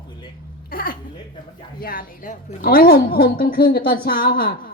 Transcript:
ยานอีกแล้ว เอาไว้ห่มกลางคืนกับตอนเช้าค่ะ